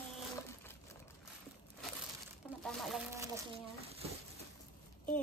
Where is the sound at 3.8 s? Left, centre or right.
Centre.